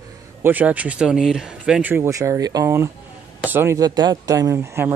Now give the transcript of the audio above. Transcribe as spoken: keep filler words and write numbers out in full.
Which I actually still need. Ventry, which I already own. Still need that, that Diamond Hammer.